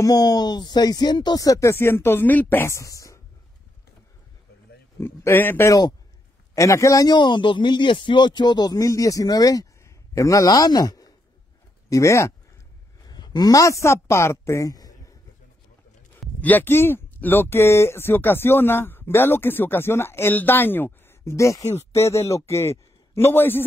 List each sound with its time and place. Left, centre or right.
0.0 s speech: left
2.7 s speech: left
5.0 s speech: left
6.5 s a man's voice: left
7.1 s speech: left
11.9 s a man's voice: left
13.0 s a sound: left
13.5 s speech: left
16.3 s speech: left